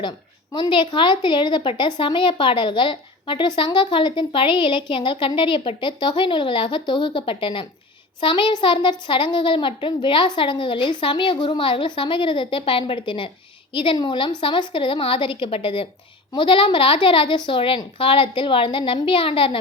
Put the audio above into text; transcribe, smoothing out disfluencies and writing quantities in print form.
முந்தைய காலத்தில் எழுதப்பட்ட சமய பாடல்கள் மற்றும் சங்க காலத்தின் பழைய இலக்கியங்கள் கண்டறியப்பட்டு தொகை நூல்களாக தொகுக்கப்பட்டன. சமயம் சார்ந்த சடங்குகள் மற்றும் விழா சடங்குகளில் சமய குருமார்கள் சமகிருதத்தை பயன்படுத்தினர். இதன் மூலம் சமஸ்கிருதம் ஆதரிக்கப்பட்டது. முதலாம் ராஜராஜ சோழன் காலத்தில் வாழ்ந்த நம்பியாண்டார்.